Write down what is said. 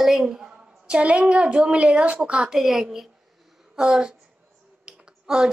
चलेंगे और जो मिलेगा उसको खाते जाएंगे। और।